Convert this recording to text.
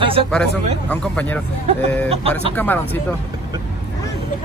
Parece a un compañero. Parece un camaroncito.